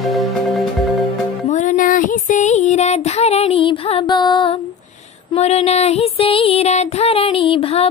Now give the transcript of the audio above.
ମୋର ନାହିଁ ସେଇ ରାଧାରାଣୀ ଭାବ, ମୋର ନାହିଁ ସେଇ ରାଧାରାଣୀ ଭାବ।